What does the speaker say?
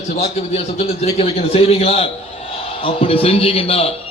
வாக்கு வித்தியாசத்தில் ஜெயிக்க வைக்கணும். செய்வீங்களா? அப்படி செஞ்சீங்கன்னா.